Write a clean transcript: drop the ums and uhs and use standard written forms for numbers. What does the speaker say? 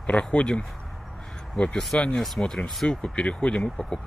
Проходим в описание, смотрим ссылку, переходим и покупаем.